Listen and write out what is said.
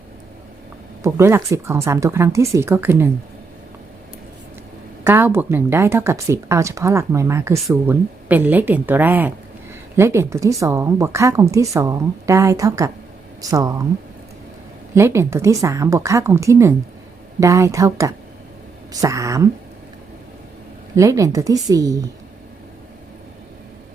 บวกด้วยหลัก 10 ของ 3 ตัวครั้งที่ 4 ก็คือ 1 9 บวก 1 ได้เท่ากับ 10 เอาเฉพาะหลักหน่วยมาคือ 0 เป็นเลขเด่นตัวแรก เลขเด่นตัวที่ 2 บวกค่าคงที่ 2 ได้เท่ากับ 2 เลขเด่นตัวที่ 3 บวกค่าคงที่ 1 ได้เท่ากับ 3 เลขเด่นตัวที่ 4